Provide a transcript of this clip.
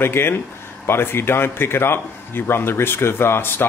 Again, but if you don't pick it up, you run the risk of stuff.